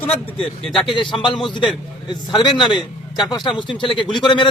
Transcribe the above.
বিশ্বনাথকে, যাকে যে সাম্বাল মসজিদের সার্ভের নামে 4-5টা মুসলিম ছেলেকে গুলি করে মেরে।